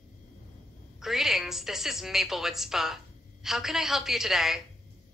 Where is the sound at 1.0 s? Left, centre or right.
Centre.